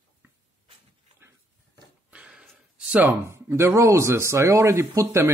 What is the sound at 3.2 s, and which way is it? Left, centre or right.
Speech, right.